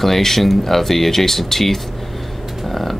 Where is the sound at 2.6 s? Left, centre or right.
Centre.